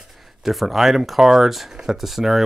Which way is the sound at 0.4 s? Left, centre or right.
Centre.